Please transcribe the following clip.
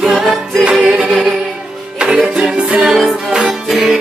Értünk.